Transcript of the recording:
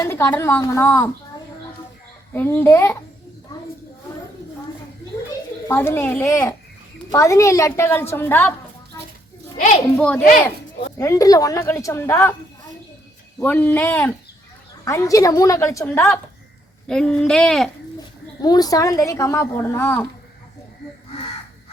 கடன் வாங்கணும். 2 17. 17 8 கழிச்சோம்டா 9. 2ல் 1 கழிச்சோம்டா 1. 5ல் 3 கழிச்சோம்டா 2. 3 ஸ்தானம் தள்ளி கம்மா போடணும்.